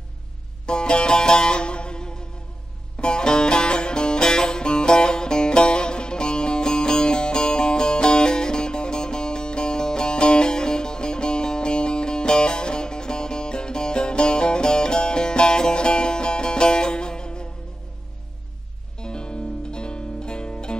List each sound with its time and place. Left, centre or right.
0.7 s music: left
18.9 s music: left